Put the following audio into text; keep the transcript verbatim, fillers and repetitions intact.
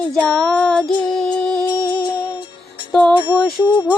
জাগে, তব শুভ।